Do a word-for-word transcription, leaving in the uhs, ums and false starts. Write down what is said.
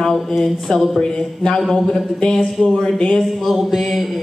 Out and celebrating. Now we're gonna open up the dance floor, dance a little bit.